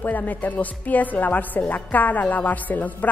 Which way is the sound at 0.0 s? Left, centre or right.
Left.